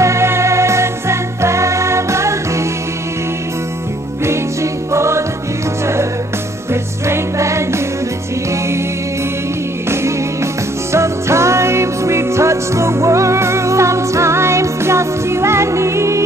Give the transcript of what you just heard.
Friends and family, reaching for the future with strength and unity. Sometimes we touch the world. Sometimes just you and me.